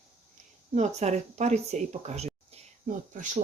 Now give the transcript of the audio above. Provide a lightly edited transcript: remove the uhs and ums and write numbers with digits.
Ну, от зараз париться і покажу. Ну, от пройшло.